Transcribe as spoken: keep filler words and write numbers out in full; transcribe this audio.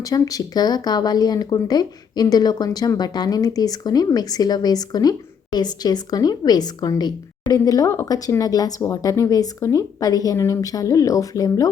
కొంచెం చిక్కగా కావాలి అనుకుంటే ఇందులో కొంచెం బఠానీని తీసుకొని మిక్సీలో వేసుకొని పేస్ట్ చేసుకొని వేసుకోండి. ఇప్పుడు ఇందులో ఒక చిన్న గ్లాస్ వాటర్ని వేసుకొని పదిహేను నిమిషాలు లో ఫ్లేమ్లో.